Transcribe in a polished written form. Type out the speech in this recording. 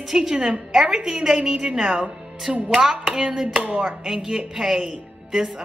Teaching them everything they need to know to walk in the door and get paid this